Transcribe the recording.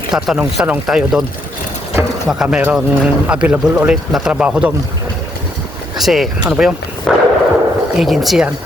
Tatanong-tanong tayo doon. Baka meron available ulit na trabaho doon. Kasi ano ba yun? Agency yan.